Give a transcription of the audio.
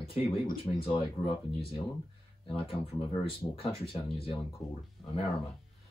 A Kiwi, which means I grew up in New Zealand, and I come from a very small country town in New Zealand called Omarama.